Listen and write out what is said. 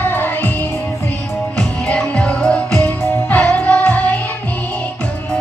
சித்திரம் நோக்கு அபாயம் நீக்கும்.